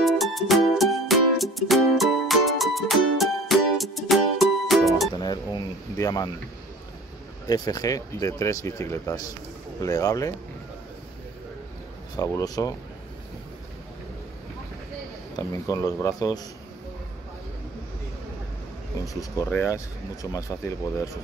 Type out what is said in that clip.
Vamos a tener un Diamant FG de 3 bicicletas, plegable, fabuloso, también con los brazos, con sus correas, mucho más fácil poder sujetar.